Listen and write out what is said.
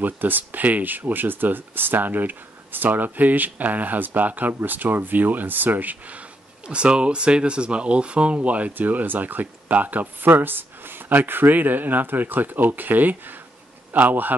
With this page, which is the standard startup page, and it has backup, restore, view, and search. So say this is my old phone, what I do is I click backup first, I create it, and after I click OK, I will have